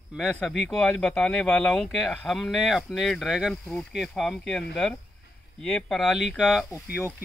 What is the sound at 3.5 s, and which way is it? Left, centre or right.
Speech, centre.